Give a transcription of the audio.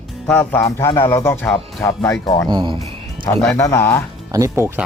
ถ้าสามชั้นนะเราต้องฉาบในก่อน ฉาบในหนา อันนี้ปลูก